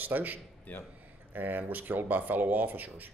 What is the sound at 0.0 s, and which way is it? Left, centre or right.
Speech, right.